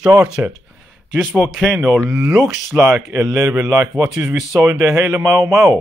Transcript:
Started. This volcano looks like a little bit like what we saw in the Halemaʻumaʻu.